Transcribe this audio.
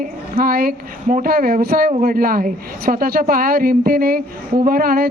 हा एक मोठा व्यवसाय उघडला आहे. स्वतःच्या पायावर हिमतीने उभं राहण्याची.